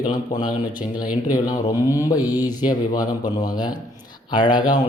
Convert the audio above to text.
போனாங்கன்னு வச்சுங்களேன், இன்டர்வியூலாம் ரொம்ப ஈஸியாக விவாதம் பண்ணுவாங்க. அழகாக.